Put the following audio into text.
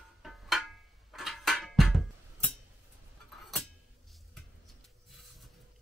(no speech)